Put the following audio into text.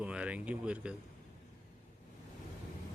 வேறு எங்கேயும் போயிருக்காது.